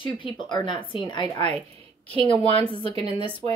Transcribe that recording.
Two people are not seeing eye to eye. King of Wands is looking in this way.